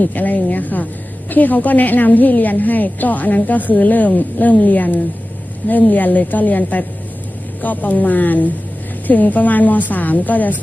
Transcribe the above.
อะไรอย่างเงี้ยค่ะ พี่เขาก็แนะนำที่เรียนให้ก็อันนั้นก็คือเริ่มเรียนเลยก็เรียนไป ก็ประมาณ ถึงประมาณม.3ก็จะ